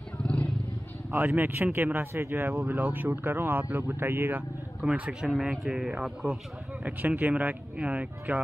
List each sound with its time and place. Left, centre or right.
0.2 s wild animals: centre
1.1 s speech: right
4.8 s a man's voice: centre
5.3 s a man's voice: centre
6.8 s speech: right